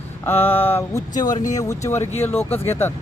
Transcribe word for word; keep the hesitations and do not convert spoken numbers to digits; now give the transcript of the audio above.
अ, उच्चवर्णीय, उच्चवर्गीय लोकच घेतात.